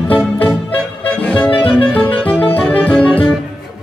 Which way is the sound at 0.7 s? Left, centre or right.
Centre.